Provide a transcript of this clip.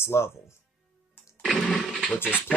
Level, which is